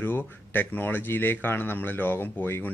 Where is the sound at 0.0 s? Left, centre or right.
Left.